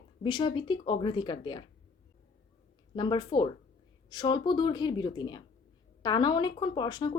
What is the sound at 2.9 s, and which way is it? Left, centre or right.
Speech, centre.